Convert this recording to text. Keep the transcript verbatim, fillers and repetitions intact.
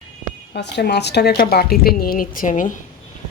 ফার্স্টে মাছটাকে একটা বাটিতে নিয়ে নিচ্ছি আমি।